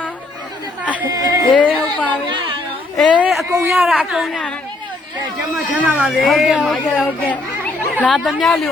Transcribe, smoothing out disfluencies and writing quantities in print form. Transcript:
အေးဟုတ်ပါပြီ။အေးအကုန်ရတာအကုန်ရတာ ကဲကျမချမ်းသာပါစေ။ ဟုတ်ကဲ့ဟုတ်ကဲ့ဟုတ်ကဲ့လာသမျှလူ။